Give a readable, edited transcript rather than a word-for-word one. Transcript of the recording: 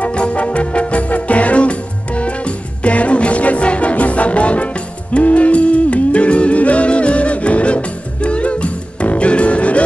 Quero esquecer o sabor.